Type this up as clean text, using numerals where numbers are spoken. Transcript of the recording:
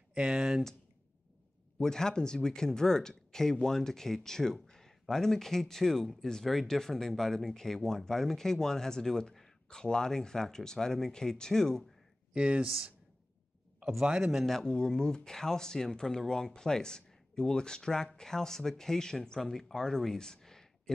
And what happens is we convert K1 to K2. Vitamin K2 is very different than vitamin K1. Vitamin K1 has to do with clotting factors. Vitamin K2 is a vitamin that will remove calcium from the wrong place. It will extract calcification from the arteries.